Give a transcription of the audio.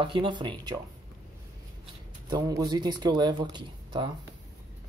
Aqui na frente, ó. Então, os itens que eu levo aqui, tá?